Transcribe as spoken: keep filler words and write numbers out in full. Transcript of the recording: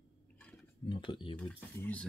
Not that you would use